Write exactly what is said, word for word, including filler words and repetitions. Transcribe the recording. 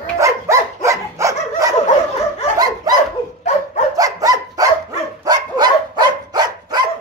(no speech)